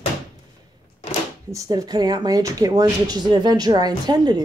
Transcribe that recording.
Instead of cutting out my intricate ones, which is an adventure I intend to do.